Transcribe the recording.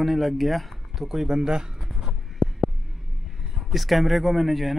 होने लग गया तो कोई बंदा इस कैमरे को मैंने जो है ना।